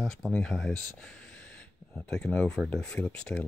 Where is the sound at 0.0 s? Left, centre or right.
Centre.